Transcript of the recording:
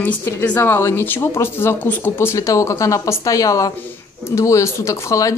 Не стерилизовала ничего, просто закуску после того, как она постояла двое суток в холодильнике.